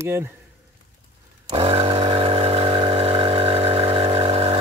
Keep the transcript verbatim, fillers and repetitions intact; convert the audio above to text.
Again.